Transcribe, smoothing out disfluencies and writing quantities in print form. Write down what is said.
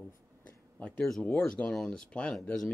Like there's wars going on on this planet. Doesn't mean